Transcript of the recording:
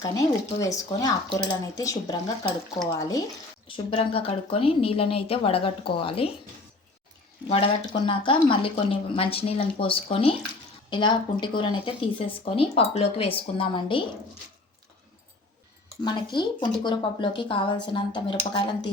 కానీ ఉప్పు వేసుకొని ఆకుకూరలను అయితే శుభ్రంగా కడుక్కోవాలి. శుభ్రంగా కడుక్కొని నీళ్ళని అయితే వడగట్టుకోవాలి. వడగట్టుకున్నాక మళ్ళీ కొన్ని మంచినీళ్ళని పోసుకొని ఇలా పుంటికూరని అయితే తీసేసుకొని పప్పులోకి వేసుకుందామండి. మనకి పుంటికూర పప్పులోకి కావాల్సినంత మిరపకాయలను.